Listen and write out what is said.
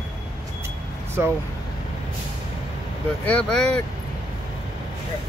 So the EVAg.